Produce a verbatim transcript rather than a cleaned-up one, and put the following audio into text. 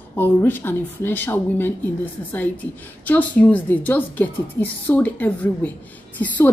or rich and influential women in the society. Just use this, just get it. It's sold everywhere. It is sold.